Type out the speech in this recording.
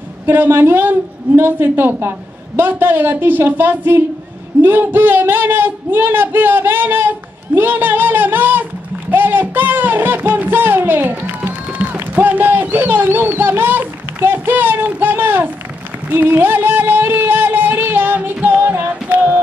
Cromañón no se toca. Basta de gatillo fácil, ni un pibe menos, ni una piba menos, ni una bala más. El Estado es responsable. Cuando decimos nunca más, que sea nunca más. Y dale alegría, alegría a mi corazón.